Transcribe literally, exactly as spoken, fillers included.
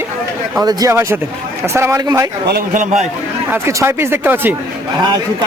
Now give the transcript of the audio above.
আমাদের জিয়া ভাইয়ের সাথে। আসসালামু আলাইকুম ভাই। ওয়ালাইকুম সালাম ভাই। আজকে ছয় পিস দেখতে পাচ্ছি। হ্যাঁ।